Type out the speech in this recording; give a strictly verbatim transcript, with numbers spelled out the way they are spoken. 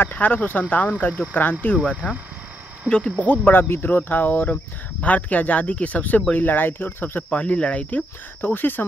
अठारह सौ सत्तावन का जो क्रांति हुआ था, जो कि बहुत बड़ा विद्रोह था और भारत की आज़ादी की सबसे बड़ी लड़ाई थी और सबसे पहली लड़ाई थी, तो उसी समय।